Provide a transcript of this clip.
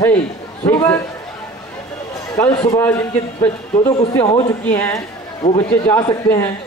है। कल सुबह जिनकी दो दो कुश्तियाँ हो चुकी हैं वो बच्चे जा सकते हैं।